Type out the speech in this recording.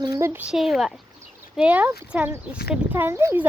Bir şey var. Veya bir tane işte bir tane de 100.